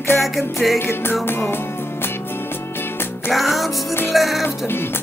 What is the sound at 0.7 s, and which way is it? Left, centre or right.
Music, left.